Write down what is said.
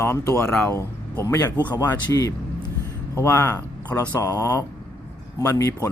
ล้อมตัวเรา ผมไม่อยากพูดคำว่าอาชีพ เพราะว่าคลส มันมีผล